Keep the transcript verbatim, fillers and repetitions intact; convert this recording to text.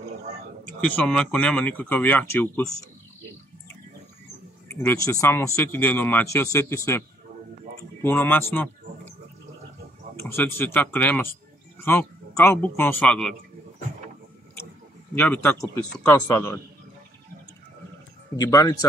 Kiselo mleko nema nikakav jači ukus, već se samo oseti da je domaće, oseti se puno masno, oseti se ta krema, kao, kao bukvalno sladoled. Ja bi tako opisao, kao sladoled. Gibanica.